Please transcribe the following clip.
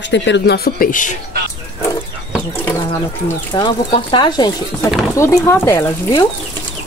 O tempero do nosso peixe. Vou lavar meu pimentão. Vou cortar, gente, isso aqui tudo em rodelas, viu?